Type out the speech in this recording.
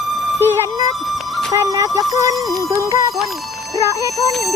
เขียนนักแผ่นนักยกขึ้นพึ่งฆ่าคนเพราะเหตุผล